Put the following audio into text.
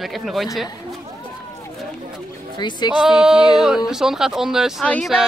Even een rondje. 360 view. De zon gaat onder, sunset.